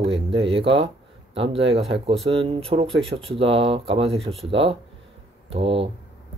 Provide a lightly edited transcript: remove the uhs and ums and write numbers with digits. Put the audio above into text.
했는데 얘가 남자애가 살 것은 초록색 셔츠다, 까만색 셔츠다. 더.